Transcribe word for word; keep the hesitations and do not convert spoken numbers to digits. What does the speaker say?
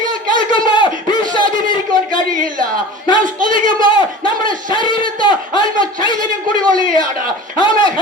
കേൾക്കുമ്പോൾ പിശാചിനിരിക്കുവാൻ കഴിയില്ല. നാം സ്തുതിക്കുമ്പോൾ നമ്മുടെ ശരീരത്ത് അല്പ ചൈതന്യം കുടികൊള്ളുകയാണ്. ആമേൻ.